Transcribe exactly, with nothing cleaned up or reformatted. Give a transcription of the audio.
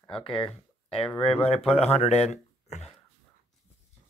Okay, everybody put a hundred in.